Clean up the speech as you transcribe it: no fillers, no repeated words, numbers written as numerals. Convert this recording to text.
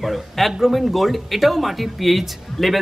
পারো। অ্যাগ্রোমিন গোল্ড, এটাও মাটির পিএইচ লেভেল।